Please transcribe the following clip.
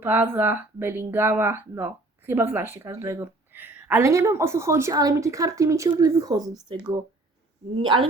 Paza, Bellinghama, no. Chyba znacie każdego. Ale nie wiem, o co chodzi, ale mi te karty mi ciągle wychodzą z tego. Nie, ale